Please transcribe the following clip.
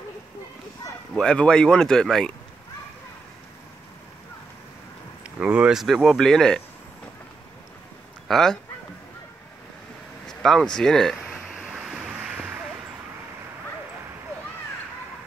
Whatever way you want to do it, mate. Oh, it's a bit wobbly, isn't it? Huh? It's bouncy, isn't it?